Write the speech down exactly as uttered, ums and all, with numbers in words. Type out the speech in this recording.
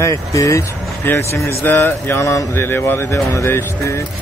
Nə etdik? P L C-mizdə yanan rele var idi, onu dəyişdik.